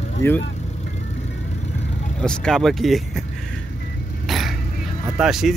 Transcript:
E os cabos aqui. A Taxi.